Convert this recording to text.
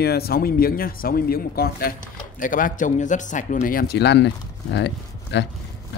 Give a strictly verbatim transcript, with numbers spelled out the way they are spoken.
sáu mươi miếng nhá, sáu mươi miếng một con. Đây, đây các bác trông nó rất sạch luôn này, em chỉ lăn này. Đấy, đây.